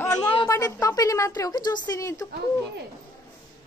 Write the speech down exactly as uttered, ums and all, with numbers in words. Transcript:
मबाट तपाईँले मात्रै हो कि जोसिनी त्यो।